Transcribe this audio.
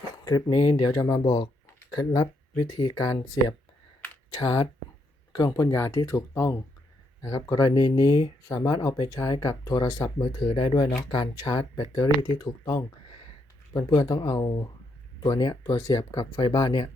คลิปนี้เดี๋ยวจะมาบอกเคล็ดลับวิธีการเสียบ ชาร์จ เครื่องพ่นยาที่ถูกต้อง นะครับ กรณีนี้สามารถเอาไปใช้กับโทรศัพท์มือถือได้ด้วยเนาะการชาร์จแบตเตอรี่ที่ถูกต้อง เพื่อนๆต้องเอา ตัวเนี้ยตัวเสียบกับไฟบ้านเนี่ย